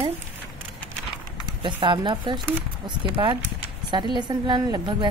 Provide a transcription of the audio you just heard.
प्रस्तावना प्रश्न, उसके बाद सारे लेसन प्लान लगभग।